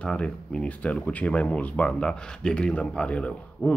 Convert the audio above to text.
Are ministerul cu cei mai mulți bani, da? De grindă îmi pare rău.